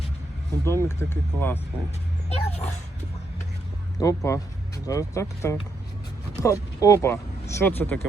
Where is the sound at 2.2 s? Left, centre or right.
Left.